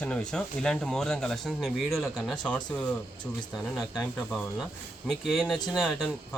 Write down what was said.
చిన్న విషయం, ఇలాంటి more than collections నేను వీడియోలో కన్నా షార్ట్స్ చూపిస్తాను. నాకు టైం ప్రభావం వల్ల మీకు ఏ నచ్చిన ఐటమ్.